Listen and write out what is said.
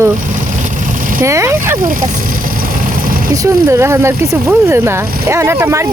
হ্যাঁ, কি সুন্দর, এখন আর কিছু বলছে না। এখন একটা মার।